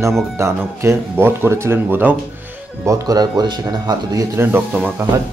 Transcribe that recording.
নামক দানবকে বধ করেছিলেন বোধাও। বধ করার পরে সেখানে হাত দিয়েছিলেন রক্তমাখা হাত।